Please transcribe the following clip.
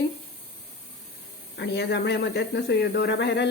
आणि या जांभळ्या मोत्यातनं दोरा बाहेर आला.